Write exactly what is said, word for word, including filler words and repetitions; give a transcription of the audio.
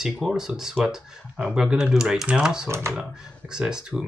S Q L. So that's what uh, we're gonna do right now. So I'm gonna access to